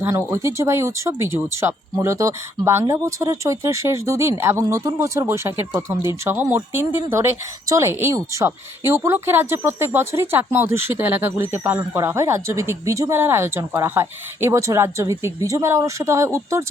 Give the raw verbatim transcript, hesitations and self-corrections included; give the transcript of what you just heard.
প্রধান ও ঐতিহ্যবাহী উৎসব বিজু উৎসব। মূলত বাংলা বছরের চৈত্রের শেষ দুদিন এবং নতুন বছর বৈশাখের প্রথম দিন সহ মোট তিন দিন ধরে চলে এই উৎসব। এই উপলক্ষে রাজ্যে প্রত্যেক বছরই চাকমা অধ্যুষিত এলাকাগুলিতে পালন করা হয় রাজ্যভিত্তিক বিজু মেলার আয়োজন করা হয়। এবছর রাজ্যভিত্তিক বিজু মেলা অনুষ্ঠিত হয় উত্তর।